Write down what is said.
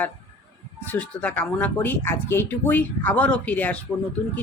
সুস্থতা কামনা করি। আজকে এইটুকুই, আবারও ফিরে আসবো নতুন।